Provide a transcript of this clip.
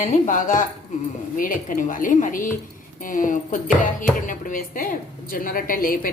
బాగా వేడెక్కనివ్వాలి. మరి కొద్దిగా హీట్ ఉన్నప్పుడు వేస్తే జొన్న రొట్టె.